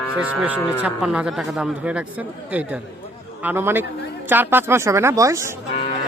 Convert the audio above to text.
শেষমেশ উনি 56,000 টাকা দাম ধরে রাখছেন এইটার। আনুমানিক 4-5 মাস হবে না বয়স?